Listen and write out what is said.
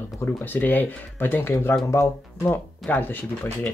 Bachūriukas. Ir jei patinka jums Dragon Ball, nu, galite šiaip jį pažiūrėti.